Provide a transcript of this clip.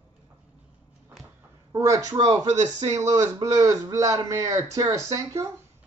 Retro for the St. Louis Blues, Vladimir Tarasenko.